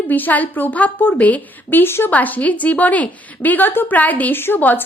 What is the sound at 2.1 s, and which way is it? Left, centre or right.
A woman's voice, left.